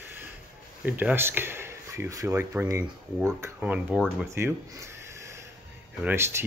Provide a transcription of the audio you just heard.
Your desk, if you feel like bringing work on board with you. You have a nice